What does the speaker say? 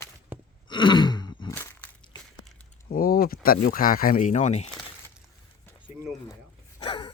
โอ้ตัดยูคาใครมาอีกเนอนี่ สิงหนุ่มแล้ว